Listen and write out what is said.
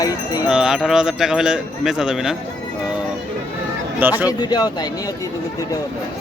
18,000 টাকা হলে বেচা যাবে না? ও, দর্শক দুইটাও তাই, নিয়তি দুইটাও তাই।